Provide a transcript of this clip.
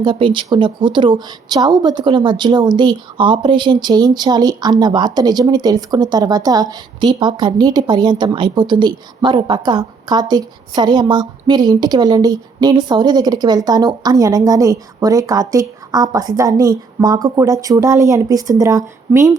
పెంచుకున్న కూతురు చావు బతుకుల మధ్యలో ఉంది, ఆపరేషన్ చేయించాలి అన్న వార్త నిజమని తెలుసుకున్న తర్వాత దీప కన్నీటి పర్యంతం అయిపోతుంది. మరోపక్క కార్తీక్, సరే అమ్మా మీరు ఇంటికి వెళ్ళండి, నేను శౌర్య దగ్గరికి వెళ్తాను అని అనగానే, ఒరే కార్తీక్, ఆ పసిదాన్ని మాకు కూడా చూడాలి అనిపిస్తుందిరా, మేం.